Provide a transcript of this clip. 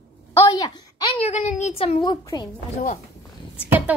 Oh yeah, and you're gonna need some whipped cream as well. Let's get the